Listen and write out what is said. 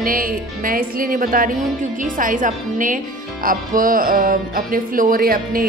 मैं इसलिए नहीं बता रही हूँ क्योंकि साइज़ अपने फ्लोर या अपने।